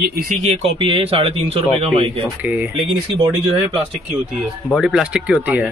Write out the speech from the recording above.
ये इसी की एक कॉपी है, 350 रुपए का माइक है। ओके। लेकिन इसकी बॉडी जो है प्लास्टिक की होती है। बॉडी प्लास्टिक की होती है।